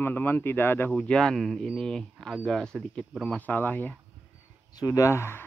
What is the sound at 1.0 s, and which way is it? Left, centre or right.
Speech, centre.